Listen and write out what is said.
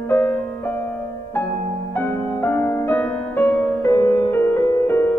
(no speech)